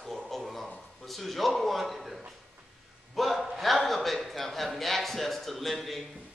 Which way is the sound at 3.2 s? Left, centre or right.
Centre.